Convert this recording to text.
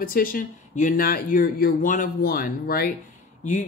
Competition. You're not, you're one of one, right? You